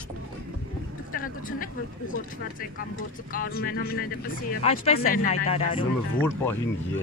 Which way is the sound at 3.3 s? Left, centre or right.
Left.